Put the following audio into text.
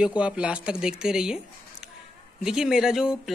Video को आप last तक देखते रहिए। देखिए, मेरा जो